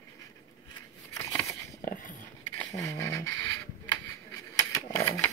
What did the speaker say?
Ugh, come on. Oh.